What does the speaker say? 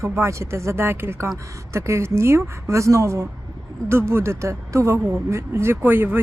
Побачите, за декілька таких днів ви знову добудете ту вагу, з якої ви.